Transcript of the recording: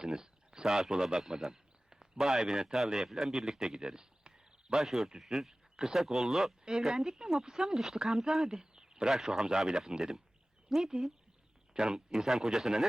Sağa sola bakmadan. Bağ evine, tarlaya falan birlikte gideriz. Başörtüsüz, kısa kollu... Evlendik mi mapusa mı düştük Hamza abi? Bırak şu Hamza abi lafını dedim. Ne diyeyim? Canım, insan kocasına ne